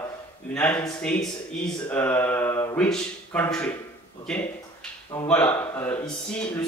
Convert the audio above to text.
United States is a rich country. Ok? Donc voilà, ici le